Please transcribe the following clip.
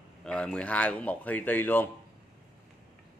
Rồi 12 cũng một Hiti luôn.